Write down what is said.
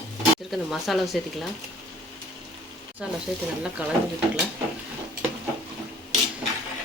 இருக்க இந்த மசாலாவை சேர்த்துக்கலாம். மசாலா சேர்த்து நல்லா கலந்து விட்டுக்கலாம்.